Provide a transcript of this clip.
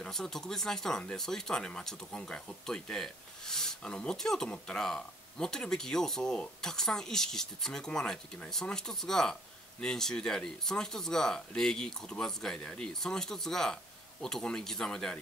のはそれは特別な人なんで、そういう人はね、まあちょっと今回ほっといて、モテようと思ったらモテるべき要素をたくさん意識して詰め込まないといけない。その一つが年収であり、その一つが礼儀、言葉遣いであり、その一つが男の生き様であり。